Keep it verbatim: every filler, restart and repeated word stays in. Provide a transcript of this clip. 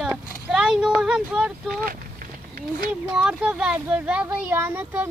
Trajnohen për t'u ndihmuar të verbërve dhe janë të.